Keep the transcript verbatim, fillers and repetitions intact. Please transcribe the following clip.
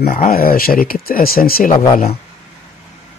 مع شركة S N C Lavalin.